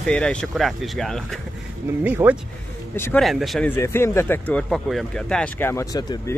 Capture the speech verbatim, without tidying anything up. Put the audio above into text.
Félre, és akkor átvizsgálnak. Mi, hogy? És akkor rendesen izé, fémdetektor, pakoljam ki a táskámat, satöbbi.